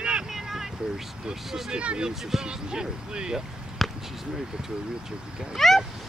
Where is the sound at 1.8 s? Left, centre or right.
Right.